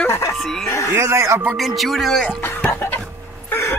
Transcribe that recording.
See? Yes, I fucking chewed it.